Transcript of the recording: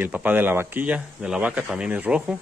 El papá de la vaquilla, de la vaca, también es rojo.